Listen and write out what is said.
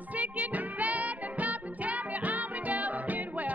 Sick in the bed, the doctor tell me I will never get well.